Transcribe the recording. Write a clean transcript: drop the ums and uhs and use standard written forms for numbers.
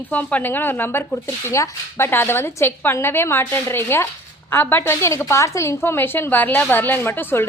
Inform பண்ணுங்கன்னு ஒரு number கொடுத்துருக்கீங்க. பட் அதை வந்து செக் பண்ணவே மாட்டேன்றீங்க. பட் வந்து எனக்கு பார்சல் இன்ஃபர்மேஷன் வரல வரலன்னு மட்டும் சொல்கிறீங்க.